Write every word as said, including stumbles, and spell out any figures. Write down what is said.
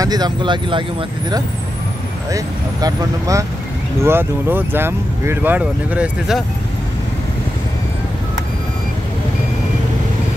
शान्तिधामको लागि लाग्यो माथितिर है। अब काठमाडौँमा धुवा धुलो जाम भिडभाड भन्ने कुरा यस्तै छ।